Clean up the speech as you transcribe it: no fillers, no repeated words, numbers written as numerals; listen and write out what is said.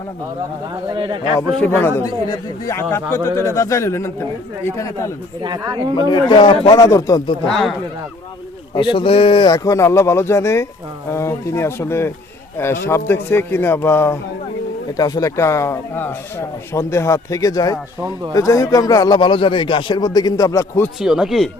হ্যাঁ, অবশ্যই ফনা ধরবে। এটা যদি আঘাত করতো তো এটা যাইল না, এখানে তাহলে। মানে এটা ফনা ধরতো অন্তত। আসলে এখন আল্লাহ ভালো জানে, তিনি আসলে সাপ দেখছে কিনা বা এটা আসলে একটা সন্দেহ থেকে যায়। তো যাই হোক, আমরা আল্লাহ ভালো জানে, ঘাসের মধ্যে কিন্তু আমরা খুঁজছিও নাকি।